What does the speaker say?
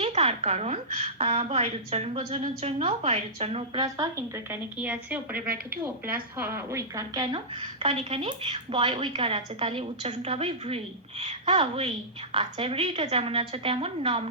তার কারণ বয়ের উচ্চারণ বোঝানোর জন্য বয়ের উচ্চারণ ও প্লাস হ, কিন্তু এখানে কি আছে ওপরে ব্র্যাকেটে ও প্লাস হ উইকার। কেন? কারণ এখানে বয় উইকার আছে, তাহলে উচ্চারণটা হবে ভি। হ্যাঁ, উই. আচ্ছা, রিটা যেমন আছে তেমন নম।